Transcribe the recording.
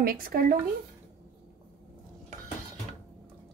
Mix कर लूँगी।